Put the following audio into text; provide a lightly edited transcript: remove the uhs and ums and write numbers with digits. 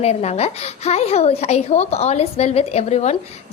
இருந்தாங்க. Hi, I hope all is well with everyone.